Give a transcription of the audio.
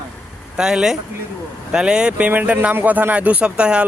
তাহলে পেমেন্টের নাম কথা নাই, 2 সপ্তাহে।